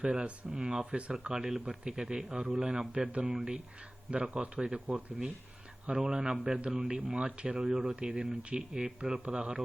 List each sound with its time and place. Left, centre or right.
0.0 s speech: right
1.3 s speech: centre